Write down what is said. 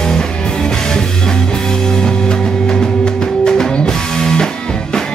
(no speech)